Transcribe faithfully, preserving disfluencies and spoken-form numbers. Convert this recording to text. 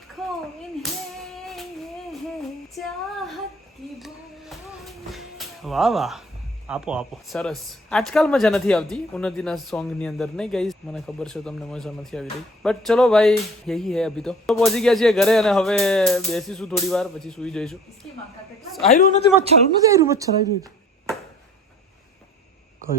देखो इन्हें, ये है चाहत की बूंदें। વાહ વાહ, આપો આપો, સરસ. આજકાલ મજા નથી આવતી ઉન્નતિના સોંગની અંદર, નહીં ગાઈસ? મને ખબર છે તમને મજા નથી આવી રહી, બટ ચલો ભાઈ, યહી હે અભી. તો પહોંચી ગયા છીએ ઘરે અને હવે બેસીશું થોડી વાર, પછી સુઈ જઈશું. આયરું નથી મચ્છર, નથી આયરું મચ્છર, આયરું.